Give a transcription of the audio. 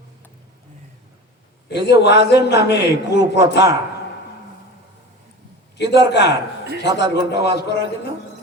এই যে ওয়াজের নামে কুপ্রথা, কি দরকার 7-8 ঘন্টা ওয়াজ করার জন্য?